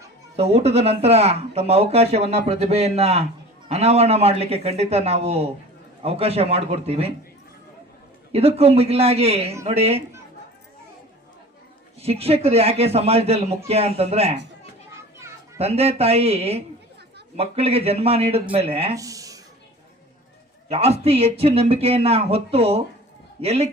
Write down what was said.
So ಊಟದ ನಂತರ ತಮ್ಮ ಅವಕಾಶವನ್ನ, ಪ್ರತಿಭೆಯನ್ನ ಅನಾವರಣ ಮಾಡಲಿಕ್ಕೆ ಖಂಡಿತ ನಾವು ಅವಕಾಶ ಮಾಡಿಕೊಡ್ತೀವಿ. ಇದಕ್ಕೂ ಮಿಗಿಲಾಗಿ ನೋಡಿ, ಶಿಕ್ಷಕರು ಯಾಕೆ ಸಮಾಜದಲ್ಲಿ ಮುಖ್ಯ ಅಂತಂದ್ರೆ, ತಂದೆ ತಾಯಿ ಮಕ್ಕಳಿಗೆ ಜನ್ಮ ನೀಡಿದ ಮೇಲೆ ಜಾಸ್ತಿ ಹೆಚ್ಚು ನಂಬಿಕೆಯನ್ನ ಹೊತ್ತು ಎಲ್ಲಿ.